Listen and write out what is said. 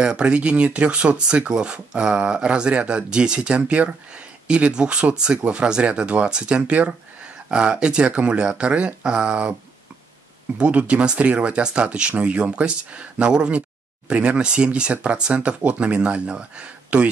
Проведении 300 циклов разряда 10 ампер или 200 циклов разряда 20 ампер эти аккумуляторы будут демонстрировать остаточную емкость на уровне примерно 70% от номинального. То есть